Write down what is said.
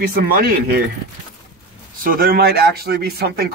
Be some money in here. So there might actually be something